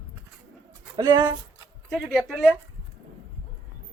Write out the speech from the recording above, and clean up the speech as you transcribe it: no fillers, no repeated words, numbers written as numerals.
અલે હા, છે ટ્રેક્ટર લે.